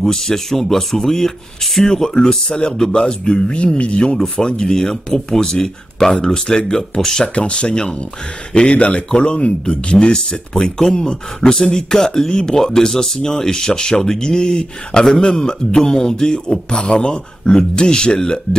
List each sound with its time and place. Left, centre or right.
0.0 s speech: centre
7.3 s speech: left